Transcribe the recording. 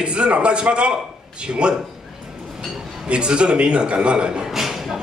执政党乱七八糟了，请问，你执政的民进党敢乱来吗？